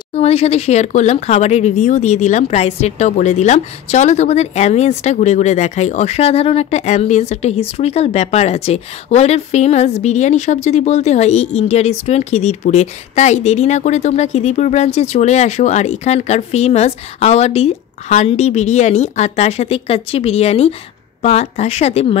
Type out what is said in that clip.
তোমাদের সাথে শেয়ার করলাম, খাবারের রিভিউ দিয়ে দিলাম, প্রাইস রেটটাও বলে দিলাম। চলো তোমাদের অ্যাম্বিয়েন্সটা ঘুরে ঘুরে দেখাই। অসাধারণ একটা অ্যাম্বিয়েন্স, একটা হিস্টোরিক্যাল ব্যাপার আছে। ওয়ার্ল্ডের ফেমাস বিরিয়ানি শপ যদি বলতে হয় এই ইন্ডিয়া রেস্টুরেন্ট খিদিরপুরে। তাই দেরি না করে তোমরা খিদিরপুর ব্রাঞ্চে চলে আসো। আর এখানকার ফেমাস আওয়াডি হান্ডি বিরিয়ানি আর তার সাথে কাচ্চি বিরিয়ানি বা তার সাথে।